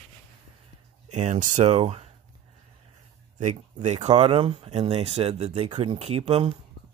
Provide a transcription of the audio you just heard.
And so they caught him, and they said that they couldn't keep him.